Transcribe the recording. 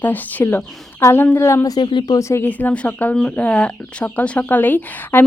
ছিল। আলহামদুলিল্লাহ আমরা সেফলি পৌঁছে গেছিলাম সকাল সকাল সকালেই।